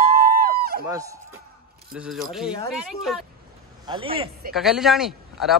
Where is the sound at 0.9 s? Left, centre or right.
Centre.